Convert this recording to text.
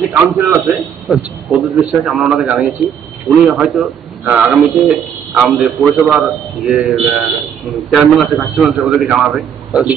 Councillor আছে প্রদ্যুৎ বিশ্বাস, আমরা ওনাকে জানিয়েছি, উনি হয়তো আগামীতে আমাদের পৌরসভার যে চেয়ারম্যান আছে, ভাইস চেয়ারম্যান আছে, ওদেরকে জানাবে।